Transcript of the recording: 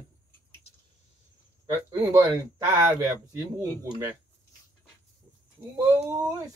ก็บ่ตาแบบสีชมพูของกูแม่ โอ้ย